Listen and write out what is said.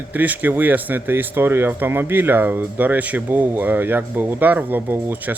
Трішки вияснити історію автомобіля. До речі, був якби удар в лобову частину.